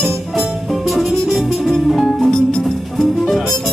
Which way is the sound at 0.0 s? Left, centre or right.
Centre.